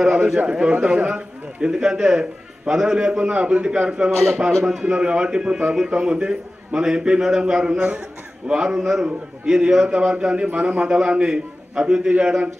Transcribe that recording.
అని చెప్పి కోరుతా ఉన్నా. ఎందుకంటే పదవి లేకున్నా అభివృద్ధి కార్యక్రమాల్లో పాల్పంచుకున్నారు కాబట్టి ఇప్పుడు ప్రభుత్వం ఉంది, మన ఎంపీ మేడం గారు ఉన్నారు, వారు ఉన్నారు. ఈ నియోజకవర్గాన్ని మన మండలాన్ని అభివృద్ధి చేయడానికి.